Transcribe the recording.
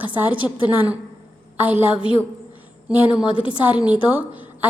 ఒక్కసారి చెప్తున్నాను, I love you. నేను మొదటిసారి నీతో.